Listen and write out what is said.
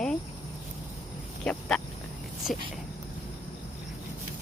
귀엽다. 그치?